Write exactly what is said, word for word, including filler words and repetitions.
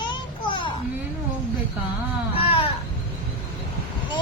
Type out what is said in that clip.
ನೀನು ಹೋಗ್ಬೇಕಾ?